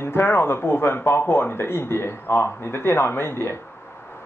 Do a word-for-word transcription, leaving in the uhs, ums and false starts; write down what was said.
Internal 的部分包括你的硬碟啊，你的电脑有没有硬碟？